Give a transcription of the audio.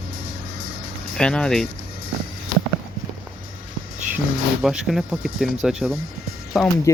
Fena değil. Şimdi başka ne paketlerimizi açalım? Tamam.